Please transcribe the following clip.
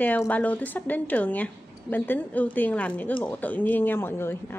Treo ba lô túi xách đến trường nha. Bên Tính ưu tiên làm những cái gỗ tự nhiên nha mọi người. Đó.